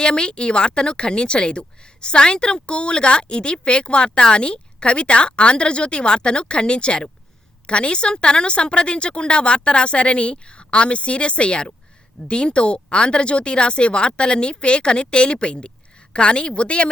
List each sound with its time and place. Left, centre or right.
0.0 s speech: left